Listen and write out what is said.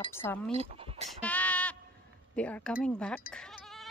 Some meat. They are coming back.